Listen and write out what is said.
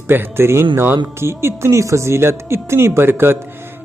बेहतरीन नाम की इतनी फजीलत, इतनी बरकत।